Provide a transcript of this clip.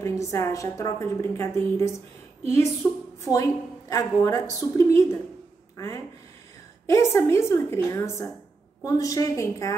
Aprendizagem, a troca de brincadeiras, isso foi agora suprimida, né? Essa mesma criança, quando chega em casa,